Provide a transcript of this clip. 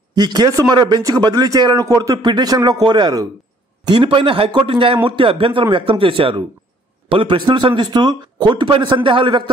ఈ కేసు మరో బెంచ్కు బదిలీ చేయాలని కోరుతూ పిటిషన్లో కోరారు. దీనిపైన హైకోర్టు న్యాయమూర్తి అభ్యంతరం వ్యక్తం చేశారు. పలు ప్రశ్నలు సంధిస్తూ కోర్టుపైన సందేహాలు వ్యక్తం.